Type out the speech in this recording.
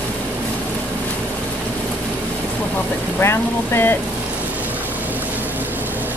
This will help it to brown a little bit.